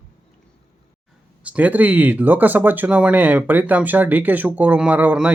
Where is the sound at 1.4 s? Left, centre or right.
Centre.